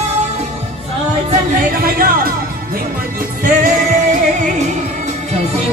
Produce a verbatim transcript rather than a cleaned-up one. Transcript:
再爭氣啦，輝哥，永沒言死。就是。